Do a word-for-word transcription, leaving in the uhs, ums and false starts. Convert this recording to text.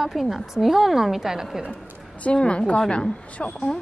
ピーナッツ。日本のみたいだけど。金門高粱。うん。